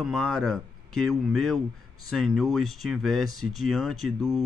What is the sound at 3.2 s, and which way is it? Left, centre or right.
Speech, right.